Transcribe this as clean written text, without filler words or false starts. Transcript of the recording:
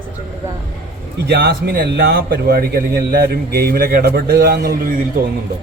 ഈ ജാസ്മിൻ എല്ലാ പരിപാടിക്കും അല്ലെങ്കിൽ എല്ലാവരും ഗെയിമിലൊക്കെ ഇടപെടുക എന്നുള്ള രീതിയിൽ തോന്നുന്നുണ്ടോ?